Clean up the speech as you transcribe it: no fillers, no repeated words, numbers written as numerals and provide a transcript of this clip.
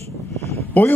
Boyun